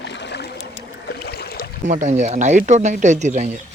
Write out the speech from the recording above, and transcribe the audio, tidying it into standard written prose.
மாட்டாங்க, நைட்டோட நைட்டு ஏற்றிடுறாங்க.